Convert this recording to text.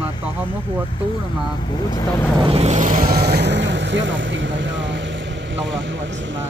Mà tao không có hùa tú là mà cú chỉ tao bỏ nhưng chia lọc thì là lâu rồi luôn mà.